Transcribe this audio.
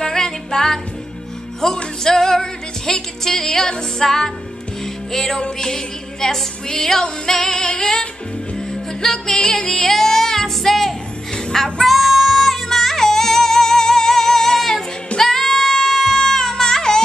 For anybody who deserves to take it to the other side, it'll be that sweet old man who looked me in the eye and said, I raise my hands, bow my head.